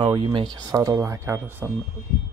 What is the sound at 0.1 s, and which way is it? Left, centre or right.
Speech, right.